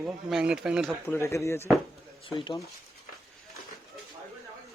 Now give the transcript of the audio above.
Magnet ফ্যাগনেট সব খুলে রেখে দিয়েছে, সুইটন।